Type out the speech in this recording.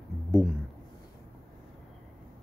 Bun.